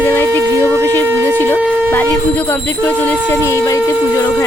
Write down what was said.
বাড়িতে গৃহপ্রবেশের পুজো ছিল, বাড়ির পুজো কমপ্লিট করে চলে এসেছি আমি এই বাড়িতে পুজোর ওখানে।